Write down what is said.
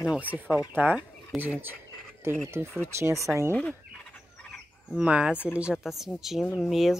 Não, se faltar, gente, tem frutinha saindo, mas ele já tá sentindo mesmo.